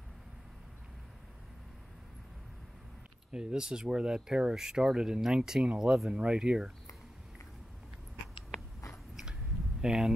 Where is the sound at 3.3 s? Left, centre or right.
Centre.